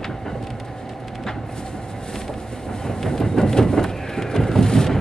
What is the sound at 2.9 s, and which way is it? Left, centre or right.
Vehicle, centre.